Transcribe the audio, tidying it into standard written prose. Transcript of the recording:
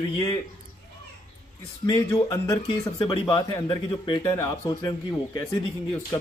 ये इसमें जो अंदर की सबसे बड़ी बात है, अंदर के जो पैटर्न है, आप सोच रहे हो कि वो कैसे दिखेंगे, उसका।